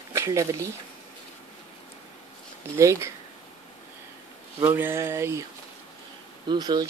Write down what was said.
Cleverly. Leg. Ronnie. Luther.